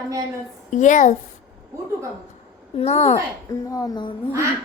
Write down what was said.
Manners. Yes. उठू का मग? No. No, no, no.